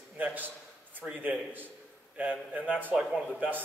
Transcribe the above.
Next 3 days. And that's like one of the best